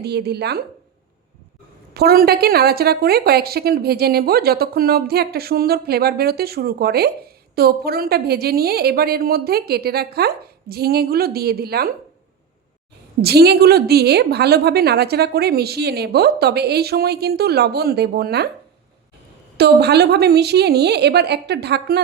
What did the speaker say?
দিয়ে দিলাম। ফোড়নটাকে নাড়াচাড়া করে কয়েক সেকেন্ড ভেজে নেব, যতক্ষণ না অবধি একটা সুন্দর ফ্লেভার বেরোতে শুরু করে। তো ফোড়নটা ভেজে নিয়ে এবার এর মধ্যে কেটে রাখা ঝিঙেগুলো দিয়ে দিলাম। ঝিঙেগুলো দিয়ে ভালোভাবে নাড়াচাড়া করে মিশিয়ে নেব, তবে এই সময় কিন্তু লবণ দেব না। তো ভালোভাবে মিশিয়ে নিয়ে এবার একটা ঢাকনা